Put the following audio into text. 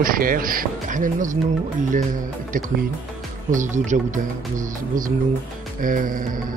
Recherche. إحنا ننظموا التكوين، نضمنوا الجودة، نضمنوا.